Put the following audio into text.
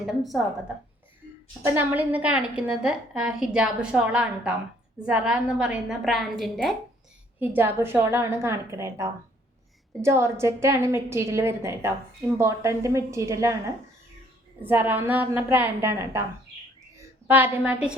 വീണ്ടും സ്വാഗതം. അപ്പം നമ്മൾ ഇന്ന് കാണിക്കുന്നത് ഹിജാബ് ഷോളാണ് കേട്ടോ. സറ എന്ന് പറയുന്ന ബ്രാൻഡിന്റെ ഹിജാബ് ഷോളാണ് കാണിക്കണത് കേട്ടോ. ജോർജറ്റാണ് മെറ്റീരിയൽ വരുന്നത് കേട്ടോ. ഇമ്പോർട്ടന്റ് മെറ്റീരിയലാണ്. സറ എന്ന് പറഞ്ഞ ബ്രാൻഡാണ് കേട്ടോ. അപ്പോൾ ആദ്യമായിട്ട്.